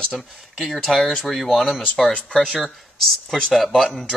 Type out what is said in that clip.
System. Get your tires where you want them as far as pressure. Push that button.